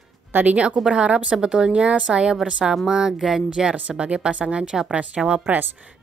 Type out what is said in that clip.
Tadinya aku berharap sebetulnya saya bersama Ganjar sebagai pasangan capres-cawapres.